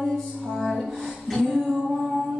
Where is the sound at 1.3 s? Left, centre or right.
Centre.